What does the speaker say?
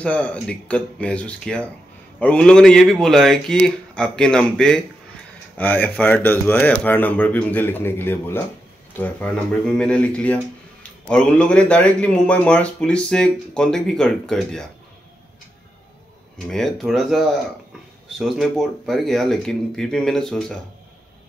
सा दिक्कत महसूस किया और उन लोगों ने ये भी बोला है कि आपके नाम पे FIR दर्ज हुआ है, FIR number भी मुझे लिखने के लिए बोला, तो FIR number भी मैंने लिख लिया और उन लोगों ने डायरेक्टली मुंबई महाराष्ट्र पुलिस से कांटेक्ट भी कर दिया। मैं थोड़ा सा सोच में पड़ गया, लेकिन फिर भी मैंने सोचा।